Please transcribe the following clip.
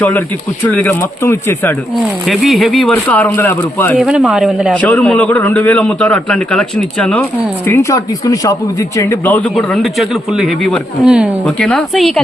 Shoulder కి కుచ్చుళ్ళ దగ్గర మొత్తం ఇచ్చేసాడు. Heavy heavy work, 650 రూపాయలు. కేవలం 650. షోరూమ్ లో కూడా 2000 అమ్ముతారు. అట్లాంటి కలెక్షన్ ఇచ్చాను. స్క్రీన్ షాట్ తీసుకుని షాప్ విజిట్ చేయండి. బ్లౌజ్ కూడా రెండు చేతులు full heavy work, ఓకేనా? సో ఈ